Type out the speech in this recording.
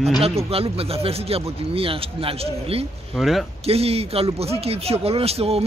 Απλά το καλούπι μεταφέρθηκε από τη μία στην άλλη στρογγυλή. Ωραία. Και έχει καλουπωθεί και η τοιχιοκολόνα στο